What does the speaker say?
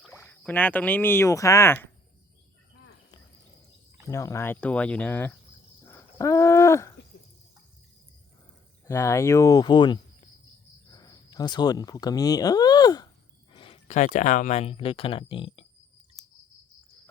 คุณอา ตรงนี้มีอยู่ค่ะ พี่น้อง หลายตัวอยู่นะ หลายอยู่พุ้น ทั้งโซนพุ้นก็มี ใครจะเอามันลึกขนาดนี้